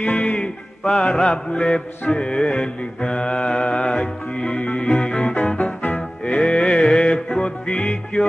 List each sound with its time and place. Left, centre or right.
0.1 s music: left
0.8 s music: centre; by 6.0 s left
6.2 s music: centre